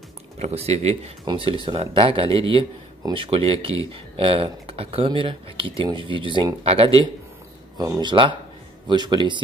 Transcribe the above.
Para você ver, vamos selecionar da galeria. Vamos escolher aqui a câmera. Aqui tem uns vídeos em HD. Vamos lá. Vou escolher esse.